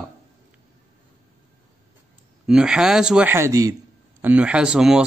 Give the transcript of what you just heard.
نحاس وحديد. النحاس هو.